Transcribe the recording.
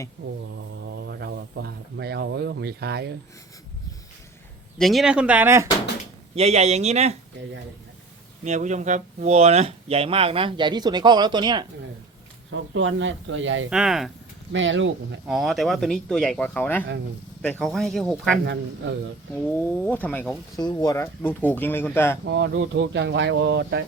โอ้เราว่าไม่เอาเออไม่ขายเออ อย่างนี้นะคุณตานะ ใหญ่ๆอย่างนี้นะ ใหญ่ๆ เนี่ยผู้ชมครับวัวนะใหญ่มากนะ ใหญ่ที่สุดในคอกแล้วตัวเนี้ย เออสองตัวนะตัวใหญ่ แม่ลูกนะ อ๋อแต่ว่าตัวนี้ตัวใหญ่กว่าเขานะ เออ แต่เขาให้แค่6,000 นั้นเออ โอ้ทำไมเขาซื้อวัวละดูถูกจังเลยคุณตา อ๋อดูถูกจังไวโอแต่